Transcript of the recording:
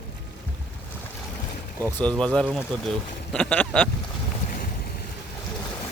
কক্সবাজারের মতো ঢেউ।